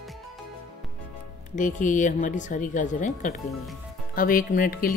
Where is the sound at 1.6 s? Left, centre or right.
Centre.